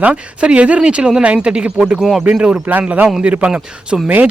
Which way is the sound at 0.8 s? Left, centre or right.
Right.